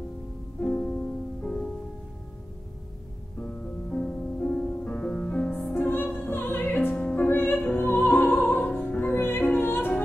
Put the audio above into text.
Step light, breathe low, break not.